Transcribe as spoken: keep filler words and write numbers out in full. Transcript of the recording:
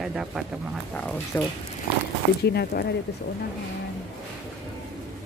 Dapat ang mga tao. So, si Gina to ana dito sa unahan.